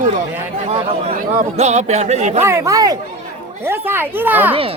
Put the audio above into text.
น้องเอาแปดไปอีก ไป ไป เตะซ้ายติล่ะ เอาแม่